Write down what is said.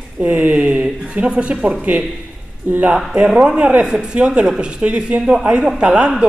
Si no fuese porque la errónea recepción de lo que os estoy diciendo ha ido calando.